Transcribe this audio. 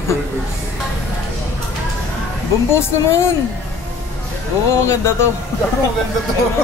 Burgers. Bumbos naman! Oo, maganda to. Gago, maganda to.